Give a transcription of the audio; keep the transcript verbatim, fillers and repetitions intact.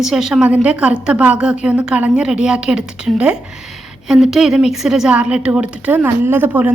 ശേഷം അതിന്റെ കറുത്ത ഭാഗമൊക്കെ ഒന്ന് കളഞ്ഞ് റെഡിയാക്കി എടുത്തിട്ടുണ്ട്. എന്നിട്ട് ഇത് മിക്സിയുടെ ജാറിലിട്ട് കൊടുത്തിട്ട് നല്ലതുപോലെ.